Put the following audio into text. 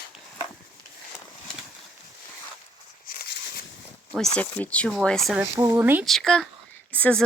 Ось як відчуває себе полуничка. Все.